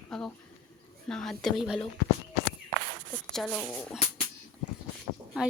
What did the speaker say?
ভাগাও, না হাত দেওয়াই ভালো। তো চলো। আর।